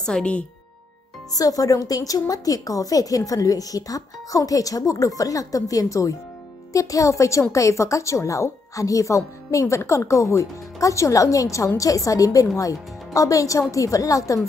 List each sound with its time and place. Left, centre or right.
0.0 s speech: centre
1.3 s a woman's voice: left